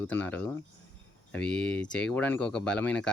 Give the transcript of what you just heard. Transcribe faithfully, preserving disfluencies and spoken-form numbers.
అడుగుతున్నారు. అవి చేయకపోవడానికి ఒక బలమైన.